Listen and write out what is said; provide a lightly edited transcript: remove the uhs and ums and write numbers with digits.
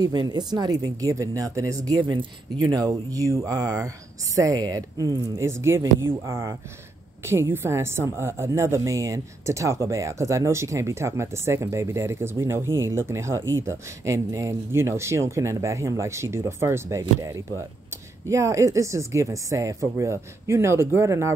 It's not even giving nothing. It's giving, you know, you are sad. It's giving you are, can you find some another man to talk about? Because I know she can't be talking about the second baby daddy, because we know he ain't looking at her either. And you know, she don't care nothing about him like she do the first baby daddy. But y'all, it's just giving sad for real. You know, the girl that I